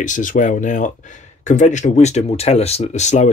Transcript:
As well. Now, conventional wisdom will tell us that the slower